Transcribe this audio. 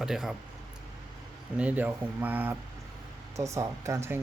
วัสดีครับ วันนี้เดี๋ยวผมมา ทดสอบการใช้